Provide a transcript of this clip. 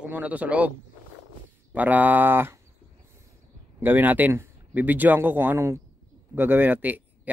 Ko muna to sa loob para gawin natin. Bibidyoan ko kung anong gagawin natin.